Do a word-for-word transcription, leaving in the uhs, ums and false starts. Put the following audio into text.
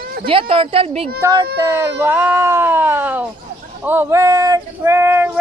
Yeah, turtle, big turtle. Wow. Oh, where, where,